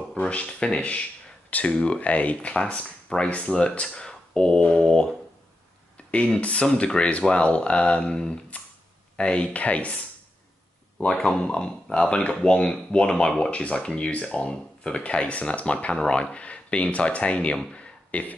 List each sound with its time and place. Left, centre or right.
0.3 s speech: left
2.0 s speech: left
6.1 s speech: left
8.0 s speech: centre
11.1 s speech: centre
17.7 s a sound: left